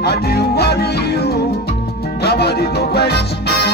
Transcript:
I do worry you, nobody go quench.